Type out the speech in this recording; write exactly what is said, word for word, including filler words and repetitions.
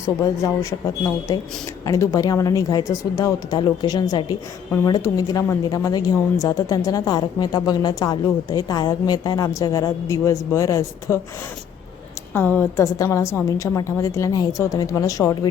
सोबत जाऊ शकत नव्हते आणि दुपारी आम्हाला निघायचंसुद्धा होतं त्या लोकेशनसाठी, म्हणून म्हणलं तुम्ही तिला मंदिरामध्ये घेऊन जा. तर त्यांचं ना तारक मेहता बघणं चालू होतं. हे तारक मेहता आहे ना आमच्या घरात दिवसभर असतं. तसं तर मला स्वामींच्या मठामध्ये तिला न्यायचं होतं. मी तुम्हाला शॉर्ट.